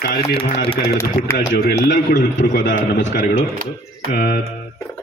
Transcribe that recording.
ಕಾರ್ಯನಿರ್ವಹಣಾಧಿಕಾರಿಗಳಾದ ಪುಟ್ಟರಾಜ್ ಅವರು, ಎಲ್ಲರೂ ಕೂಡ ಹೃತ್ಪೂರ್ವಕವಾದ ನಮಸ್ಕಾರಗಳು.